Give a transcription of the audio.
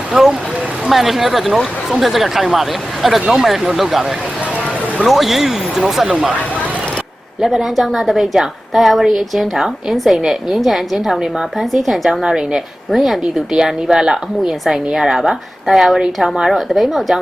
ကျွန်တော်မှန်တယ်တဲ့အတွက်ကျွန်တော်ဆုံးဖြတ်ချက်ကခိုင်ပါတယ်။အဲ့တော့ကျွန်တော်မှန်တယ်ကျွန်တော်လုပ်တာပဲ။ဘလို့အရေးယူယူကျွန်တော်ဆက်လုပ်မှာ။ လက်ပံတန်းကျောင်းသားသပိတ်ကြောင့်သာယာဝတီအကျဉ်းထောင်၊အင်းစိန်နဲ့မြင်းခြံအကျဉ်းထောင်တွေမှာဖမ်းဆီးခံကျောင်းသားတွေနဲ့ဝန်းရံပြည်သူ100နီးပါးလောက်အမှုရင်ဆိုင်နေရတာပါ။သာယာဝတီထောင်မှာတော့သပိတ်မှောက်ကျောင်း